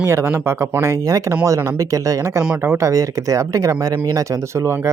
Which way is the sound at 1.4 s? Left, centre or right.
Right.